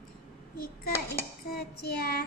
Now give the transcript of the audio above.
一个一个加。